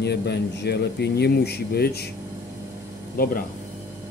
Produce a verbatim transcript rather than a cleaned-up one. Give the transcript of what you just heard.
Nie będzie, lepiej nie musi być. Dobra.